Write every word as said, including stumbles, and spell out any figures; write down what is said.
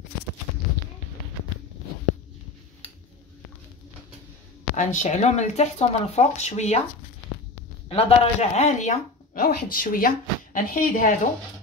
غنشعلو من التحت ومن الفوق شوية على درجه عالية، غير واحد شوية. غنحيد هادو.